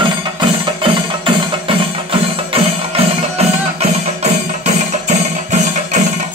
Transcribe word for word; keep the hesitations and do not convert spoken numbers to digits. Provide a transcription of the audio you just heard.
(no speech)